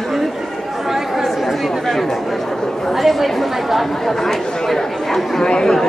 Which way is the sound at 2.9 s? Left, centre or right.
Centre.